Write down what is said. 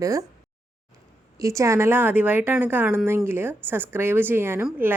ഈ ചാനൽ ആദ്യമായിട്ടാണ് കാണുന്നതെങ്കിൽ സബ്സ്ക്രൈബ് ചെയ്യാനും.